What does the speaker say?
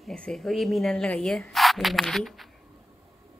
ऐसे। और ये मीना ने लगाई है मेरी मेहंदी।